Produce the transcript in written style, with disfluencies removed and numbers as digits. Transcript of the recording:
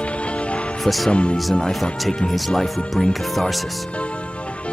For some reason, I thought taking his life would bring catharsis.